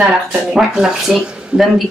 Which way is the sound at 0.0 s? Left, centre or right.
Right.